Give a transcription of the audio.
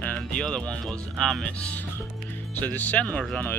And the other one was Amis. So the San Marzano